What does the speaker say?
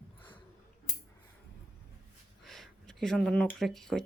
কি সুন্দর নখরে কি।